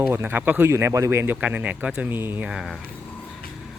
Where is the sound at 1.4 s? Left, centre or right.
Centre.